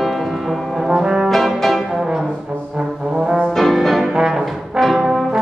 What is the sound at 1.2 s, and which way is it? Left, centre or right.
Brass instrument, centre.